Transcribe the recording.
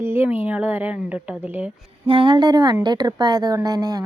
വലിയ മീനുകൾ വരെ ഉണ്ട് കേട്ടോ ഇതിൽ. ഞങ്ങളുടെ ഒരു one day trip ആയതുകൊണ്ട് തന്നെ.